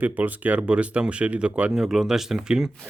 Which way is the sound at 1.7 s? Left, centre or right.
Centre.